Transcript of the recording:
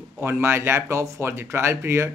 on my laptop for the trial period.